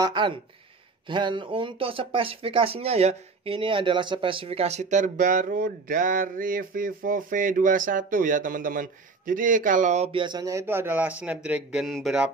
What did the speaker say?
Dan untuk spesifikasinya ya, ini adalah spesifikasi terbaru dari Vivo V21 ya teman-teman. Jadi kalau biasanya itu adalah Snapdragon berapa